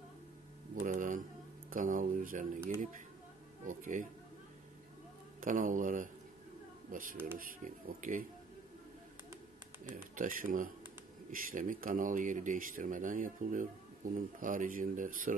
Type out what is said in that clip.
Buradan kanal üzerine gelip OK. Kanallara basıyoruz. Yine OK. Evet, taşıma işlemi kanal yeri değiştirmeden yapılıyor. Bunun haricinde sıra.